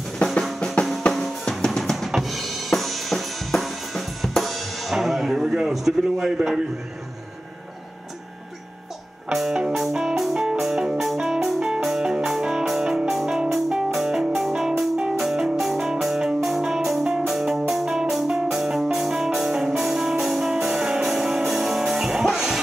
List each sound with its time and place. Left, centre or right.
0.2 s drum: centre
2.0 s drum kit: centre
9.3 s music: centre
9.8 s music: centre